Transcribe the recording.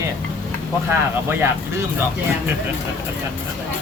พ่อข้าก็บ่อยากลืมดอก